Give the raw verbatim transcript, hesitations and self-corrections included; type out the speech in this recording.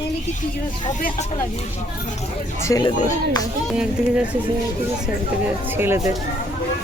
ছেলেদের একদিকে যাচ্ছে, সে একদিকে, সে একদিকে যাচ্ছে, ছেলেদের।